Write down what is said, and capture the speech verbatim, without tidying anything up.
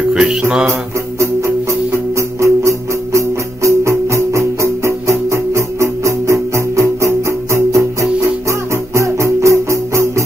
Krishna.